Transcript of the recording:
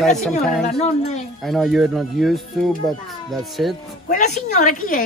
Sometimes. I know you're not used to, but that's it. Quella signora chi è?